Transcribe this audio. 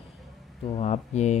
तो आप ये।